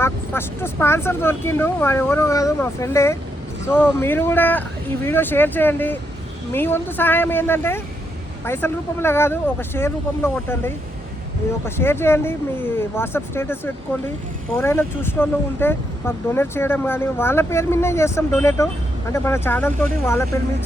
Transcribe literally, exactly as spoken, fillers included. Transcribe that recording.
నాకు first sponsor దొరికిండు, వాడు ఎవరో కాదు, మా ఫ్రెండే. సో మీరు కూడా ఈ వీడియో షేర్ చేయండి. మీ వంతు సహాయం ఏంటంటే పైసల రూపంలో కాదు, ఒక షేర్ రూపంలో కొట్టండి. ఇది ఒక షేర్ చేయండి, మీ వాట్సాప్ స్టేటస్ పెట్టుకోండి. ఎవరైనా చూసిన వాళ్ళు ఉంటే మాకు డొనేట్ చేయడం కానీ, వాళ్ళ పేరు మీదనే చేస్తాం డొనేట్. అంటే మన ఛానల్ తోటి వాళ్ళ పేరు మీద.